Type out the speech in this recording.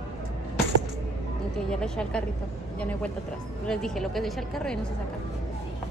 Ok, ya le eché al carrito, ya no hay vuelta atrás. Les dije, lo que se echa al carro ya no se saca.